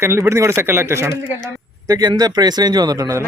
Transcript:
ഇവിടെ നിങ്ങളുടെ second lactation ആണ്. ഇതൊക്കെ എന്താ പ്രൈസ് റേഞ്ച് വന്നിട്ടുണ്ട്?